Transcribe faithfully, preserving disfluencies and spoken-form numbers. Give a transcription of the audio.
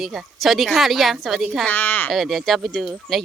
ดีค่ะ สวัสดีค่ะหรือยัง สวัสดีค่ะ เออ เดี๋ยวจะไปดูใน